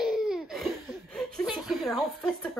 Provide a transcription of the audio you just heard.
She's gonna get her whole fist of